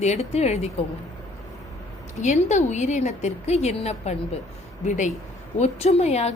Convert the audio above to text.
எடுத்து எழுதிக்கோங்க. எந்த உயிரினத்திற்கு என்ன பண்பு? விடை: ஒற்றுமையாக.